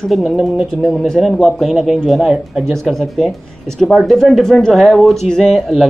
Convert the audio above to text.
छोटे नन्हे मुन्ने चुन्ने मुन्ने से ना इनको आप कहीं ना कहीं जो है ना एडजस्ट कर सकते हैं। इसके बाद डिफरेंट डिफरेंट जो है वो चीज़ें।